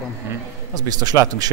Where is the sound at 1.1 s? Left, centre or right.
Right.